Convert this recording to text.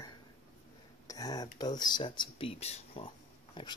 To have both sets of beeps. Well, actually.